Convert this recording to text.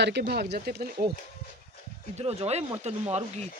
डर के भाग जाते, पता नहीं। ओह, इधर हो जाओ, मैं तेनू मारूंगी।